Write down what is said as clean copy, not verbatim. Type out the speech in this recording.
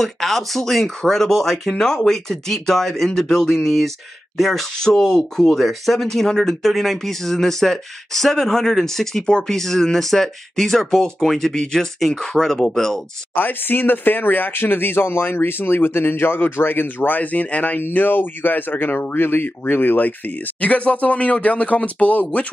Look absolutely incredible. I cannot wait to deep dive into building these. They are so cool there. 1,739 pieces in this set, 764 pieces in this set. These are both going to be just incredible builds. I've seen the fan reaction of these online recently with the Ninjago Dragons Rising, and I know you guys are going to really, really like these. You guys will have to let me know down in the comments below which